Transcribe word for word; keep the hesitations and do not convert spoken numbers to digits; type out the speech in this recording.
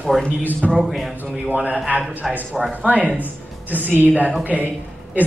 For news programs when we want to advertise for our clients to see that, okay, is